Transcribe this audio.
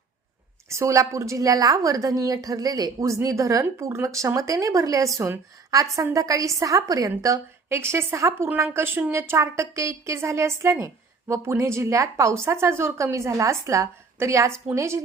सोलापूर जिल्ह्याला वर्धनीय ठरलेले उजनी धरण पूर्ण क्षमतेने भरले असून आज संध्याकाळी 6पर्यंत 106.04% इतके झाले असल्याने व पुणे जिल्ह्यात पावसाचा जोर कमी झाला असला तरी आज पुणे जिल्ह्यात.